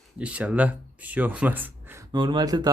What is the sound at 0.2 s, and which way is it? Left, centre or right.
Speech, centre.